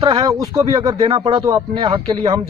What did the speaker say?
है उसको भी अगर देना पड़ा तो अपने हक के लिए हम।